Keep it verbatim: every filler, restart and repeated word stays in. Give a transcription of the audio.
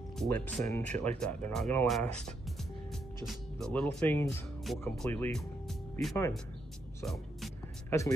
Lips and shit like that. They're not gonna last. Just the little things will completely be fine. So that's gonna be